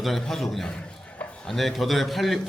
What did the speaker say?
겨드랑이 파줘 그냥. 안에 겨드랑이.